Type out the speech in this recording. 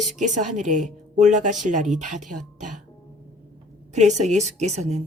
예수께서 하늘에 올라가실 날이 다 되었다. 그래서 예수께서는